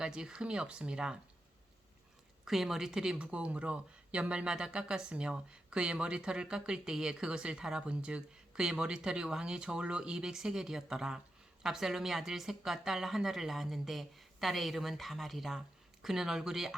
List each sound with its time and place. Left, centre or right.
0.0 s speech: centre
2.4 s speech: centre
3.2 s speech: right; by 16.7 s centre